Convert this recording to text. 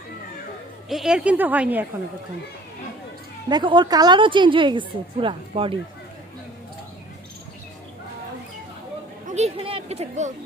এর কিন্তু হয়নি এখনো। দেখো দেখো, ওর কালারও চেঞ্জ হয়ে গেছে পুরা বডি। আমি কি এখানে আটকে থাকবো?